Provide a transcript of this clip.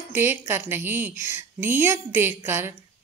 देखकर नहीं, नीयत देखकर।